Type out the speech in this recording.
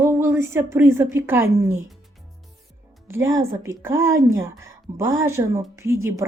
При запіканні. Для запікання бажано підібрати.